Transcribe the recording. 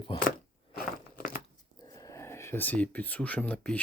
Зараз її підсушимо на піч.